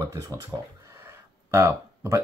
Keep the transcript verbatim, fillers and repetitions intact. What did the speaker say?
What this one's called. Uh, but.